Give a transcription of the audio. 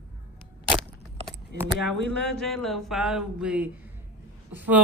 And y'all, we love J-Lo, but for